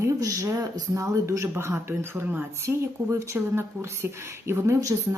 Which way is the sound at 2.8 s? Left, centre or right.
Right.